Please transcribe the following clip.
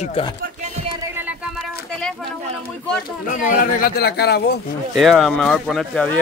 Chica. ¿Por qué no le arregla la cámara a los teléfonos? Uno muy gordo. No, mejor arreglate la cara vos. Ella, mejor ponerte a dieta.